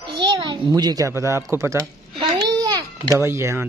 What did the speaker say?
ये वाली। मुझे क्या पता, आपको पता? दवाई है। दवाई है, हाँ।